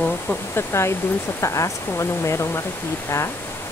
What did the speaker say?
Punta tayo dun sa taas kung anong merong makikita.